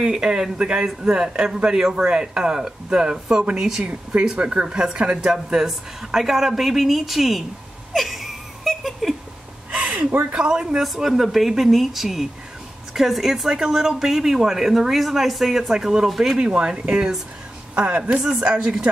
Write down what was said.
And the guys, everybody over at the Fauxbonichi Facebook group has kind of dubbed this, I got a Babynichi. We're calling this one the Babynichi because it's like a little baby one. And the reason I say it's like a little baby one is this is, as you can tell,